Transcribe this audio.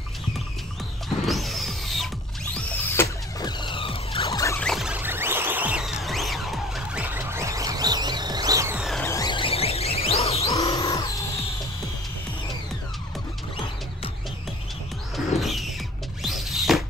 (no speech)